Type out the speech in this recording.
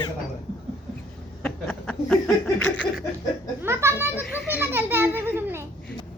মাথার মধ্যে টুপি লাগাইলে দেখা যাবে কেমনে?